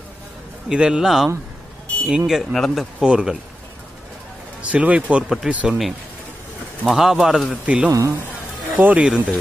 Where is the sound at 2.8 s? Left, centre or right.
Centre.